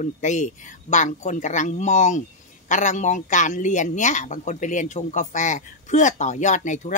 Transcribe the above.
นตรีบางคนกำลังมองการเรียนเนี้ยบางคนไปเรียนชงกาแฟเพื่อต่อยอดในธุร